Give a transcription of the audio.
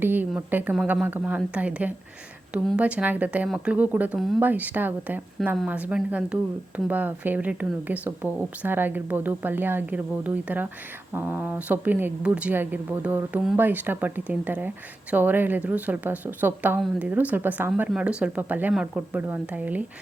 ಇಡೀ ಮೊಟ್ಟೆ ಘಮ ಘಮ ಘಮ ಅಂತ ಇದೆ. ತುಂಬ ಚೆನ್ನಾಗಿರುತ್ತೆ, ಮಕ್ಳಿಗೂ ಕೂಡ ತುಂಬ ಇಷ್ಟ ಆಗುತ್ತೆ. ನಮ್ಮ ಹಸ್ಬೆಂಡ್ಗಂತೂ ತುಂಬ ಫೇವ್ರೇಟು ನುಗ್ಗೆ ಸೊಪ್ಪು. ಉಪ್ಸಾರು ಆಗಿರ್ಬೋದು, ಪಲ್ಯ ಆಗಿರ್ಬೋದು, ಈ ಥರ ಸೊಪ್ಪಿನ ಎಗ್ ಬುರ್ಜಿ ಆಗಿರ್ಬೋದು, ಅವರು ತುಂಬ ಇಷ್ಟಪಟ್ಟು ತಿಂತಾರೆ. ಸೊ ಅವರೇ ಹೇಳಿದರು, ಸ್ವಲ್ಪ ಸೊಪ್ಪು ತೊಗೊಂಬಂದಿದ್ರು, ಸ್ವಲ್ಪ ಸಾಂಬಾರು ಮಾಡು, ಸ್ವಲ್ಪ ಪಲ್ಯ ಮಾಡಿಕೊಟ್ಬಿಡು ಅಂತ ಹೇಳಿ.